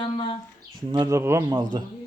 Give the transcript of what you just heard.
Yanına. Şunları da babam mı aldı?